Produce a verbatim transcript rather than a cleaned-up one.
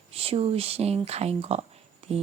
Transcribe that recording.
ရှူရှင်ခိုင်ကော။